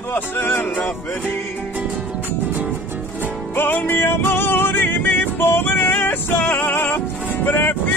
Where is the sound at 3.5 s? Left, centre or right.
Left.